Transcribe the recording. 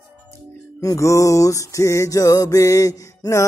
গোষ্ঠে যবে না।